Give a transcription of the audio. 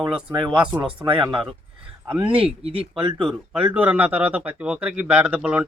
వస్తున్నాయి, వాసనలు వస్తున్నాయి అన్నారు. అన్నీ ఇది పల్లెటూరు. పల్లెటూరు అన్న తర్వాత ప్రతి ఒక్కరికి బేడ దెబ్బలు.